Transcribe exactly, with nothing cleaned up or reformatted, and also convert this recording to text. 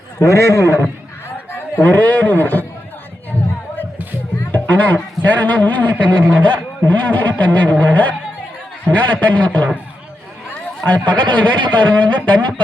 ஒரே நிமிடம், ஒரே நிமிடம். ஆனா சார், அண்ணா, மூஞ்சி தண்ணி அடிக்காத, மூஞ்சிக்கு தண்ணி அடிக்காத, மேல தண்ணி ஊற்றலாம். அது பக்கத்துல வேடிக்கை பாருங்க வந்து தண்ணி.